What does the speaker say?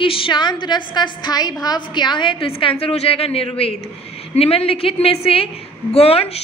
शांत रस का स्थायी भाव क्या है? तो इसका आंसर हो जाएगा निर्वेद। निम्नलिखित में से गौण